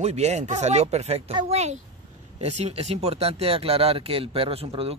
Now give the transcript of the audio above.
Muy bien, te salió perfecto. Away. Es importante aclarar que el perro es un producto.